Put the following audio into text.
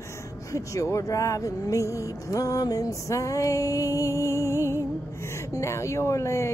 But you're driving me plumb insane. Now your leg.